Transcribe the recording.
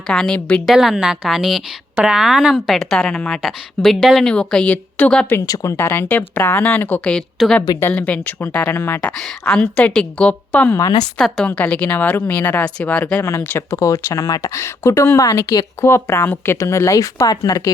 కానీ బిడ్డలన్నా కానీ ప్రాణం పెడతారనమాట. బిడ్డలని ఒక ఎత్తుగా పెంచుకుంటారు. అంటే ప్రాణానికి ఒక ఎత్తుగా బిడ్డల్ని పెంచుకుంటారనమాట. అంతటి గొప్ప మనస్తత్వం కలిగిన వారు మీనరాశి వారుగా మనం చెప్పుకోవచ్చు అనమాట. కుటుంబానికి ఎక్కువ ప్రాముఖ్యతను, లైఫ్ పార్ట్నర్కి.